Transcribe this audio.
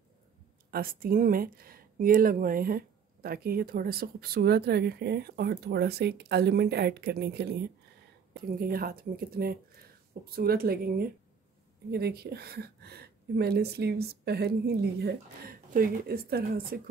आस्तीन में ये लगवाए हैं ताकि ये थोड़ा सा खूबसूरत रहे और थोड़ा सा एक एलिमेंट ऐड करने के लिए, क्योंकि ये हाथ में कितने खूबसूरत लगेंगे। ये देखिए, मैंने स्लीव्स पहन ही ली है, तो ये इस तरह से।